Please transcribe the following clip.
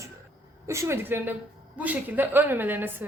Üşümediklerinde bu şekilde ölmemelerine sebep.